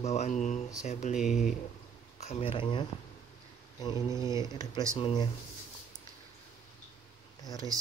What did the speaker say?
Bawaan saya beli kameranya, yang ini replacementnya dari.